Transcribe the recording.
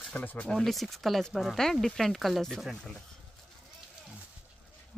Colours ಬರ್ತದೆ. Only six colours ಬರುತ್ತೆ, different colours. Different colours.